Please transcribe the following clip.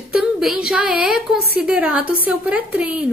Também já é considerado seu pré-treino.